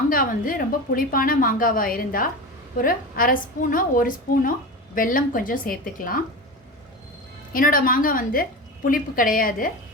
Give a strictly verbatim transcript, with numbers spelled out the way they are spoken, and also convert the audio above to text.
மாங்காய் வந்து ரொம்ப புளிப்பான மாங்காவாக இருந்தால் ஒரு அரை ஸ்பூனோ ஒரு ஸ்பூனோ வெல்லம் கொஞ்சம் சேர்த்துக்கலாம். என்னோடய மாங்காய் வந்து புளிப்பு கிடையாது.